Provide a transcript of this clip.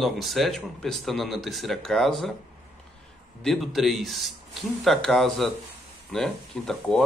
Com sétima, pestana na terceira casa, dedo 3, quinta casa, né? Quinta corda.